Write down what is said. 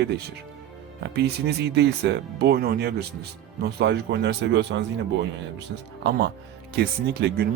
Değişir. Yani PC'niz iyi değilse bu oyunu oynayabilirsiniz. Nostaljik oyunları seviyorsanız yine bu oyunu oynayabilirsiniz. Ama kesinlikle günümüz